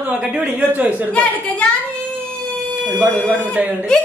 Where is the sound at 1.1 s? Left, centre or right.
Centre.